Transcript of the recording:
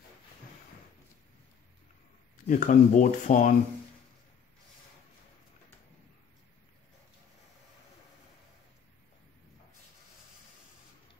Hier kann ein Boot fahren.